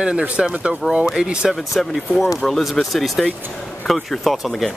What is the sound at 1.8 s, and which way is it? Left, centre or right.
Speech, centre.